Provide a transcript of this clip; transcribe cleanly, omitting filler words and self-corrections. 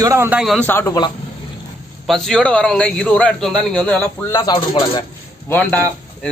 பசியோட வந்தா இங்க வந்து சாப்பிட்டு போகலாம். பசியோட வரவங்க 20 ரூபா எடுத்து வந்தா நீங்க வந்து நல்லா ஃபுல்லா சாப்பிட்டு போலாங்க. போண்டா.